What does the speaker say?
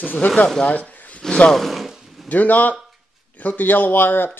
This is hook up, guys. So do not hook the yellow wire up.